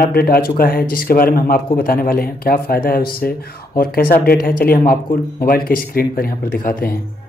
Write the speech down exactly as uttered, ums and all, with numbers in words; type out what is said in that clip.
Update आ चुका है जिसके बारे में हम आपको बताने वाले हैं, क्या फ़ायदा है उससे और कैसा अपडेट है। चलिए हम आपको मोबाइल के स्क्रीन पर यहाँ पर दिखाते हैं।